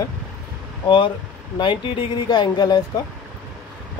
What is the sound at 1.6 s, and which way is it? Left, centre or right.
Speech, left.